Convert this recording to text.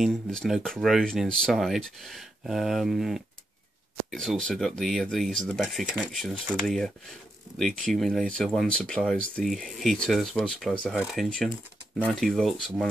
There's no corrosion inside. It's also got these are the battery connections for the accumulator. One supplies the heaters, one supplies the high tension, 90 volts and one.